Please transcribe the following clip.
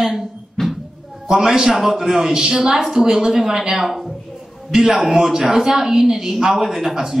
Kwa maisha ambayo tunayoishi The life that we're living right now, bila umoja without unity, hawezi enda fasi.